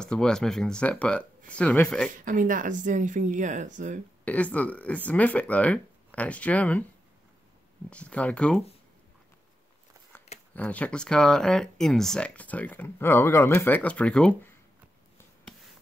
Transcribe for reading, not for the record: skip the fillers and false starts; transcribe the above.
That's the worst mythic in the set, but still a mythic. I mean, that is the only thing you get, so. It's a mythic though, and it's German, which is kind of cool. And a checklist card and an insect token. Oh, we got a mythic. That's pretty cool.